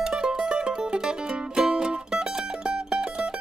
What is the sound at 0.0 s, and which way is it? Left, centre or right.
Music, centre.